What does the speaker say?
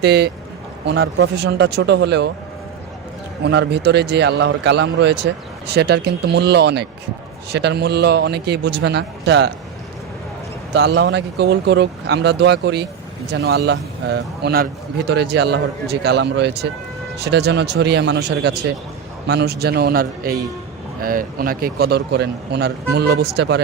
তে ওনার প্রফেশনটা ছোট হলেও ওনার ভিতরে যে আল্লাহর কালাম রয়েছে সেটার কিন্তু মূল্য অনেক, সেটার মূল্য অনেকেই বুঝবে না। তো আল্লাহ ওনাকে কবুল করুক, আমরা দোয়া করি যেন আল্লাহ ওনার ভিতরে যে আল্লাহর যে কালাম রয়েছে সেটা যেন ছড়িয়ে মানুষের কাছে, মানুষ যেন ওনাকে কদর করেন, ওনার মূল্য বুঝতে পারেন।